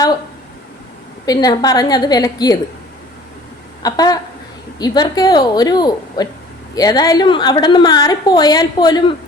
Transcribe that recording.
പിന്നെ പറഞ്ഞത് വിലക്കിയത്. അപ്പം ഇവർക്ക് ഒരു ഏതായാലും അവിടെ നിന്ന് മാറിപ്പോയാൽ പോലും.